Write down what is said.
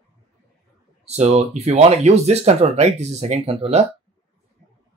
So if you want to use this controller, right, this is second controller.